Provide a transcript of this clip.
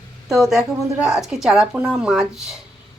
তো দেখো বন্ধুরা, আজকে চারাপোনা মাছ।